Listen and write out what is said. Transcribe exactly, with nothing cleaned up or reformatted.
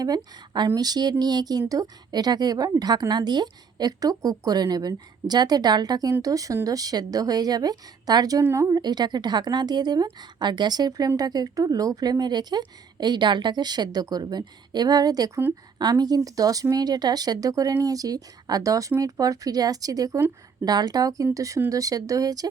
নেবেন আর মিশিয়ে নিয়ে কিন্তু এটাকে এবার ঢাকনা দিয়ে একটু কুক করে নেবেন, যাতে ডালটা কিন্তু সুন্দর সেদ্ধ হয়ে যাবে। তার জন্য এটাকে ঢাকনা দিয়ে দেবেন আর গ্যাসের ফ্লেমটাকে একটু লো ফ্লেমে রেখে এই ডালটাকে সেদ্ধ করবেন। এবারে দেখুন, আমি কিন্তু দশ মিনিট এটা সেদ্ধ করে নিয়েছি আর দশ মিনিট পর ফিরে আসছি। দেখুন, ডালটাও কিন্তু সুন্দর সেদ্ধ হয়েছে।